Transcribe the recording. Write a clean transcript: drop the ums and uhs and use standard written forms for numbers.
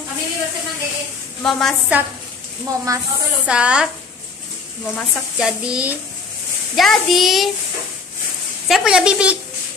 Mau masak, mau masak, mau masak. Jadi saya punya bibik.